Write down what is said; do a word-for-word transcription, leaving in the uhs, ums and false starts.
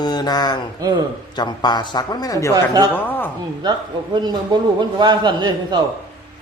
อนาง เออ จำปาสักมันแม่นอันเดียวกันอยู่บ่ อืมจักเพิ่นบ่รู้เพิ่นก็ว่าซั่นเด้มื้อเช้า